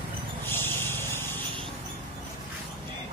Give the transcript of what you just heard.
(no speech)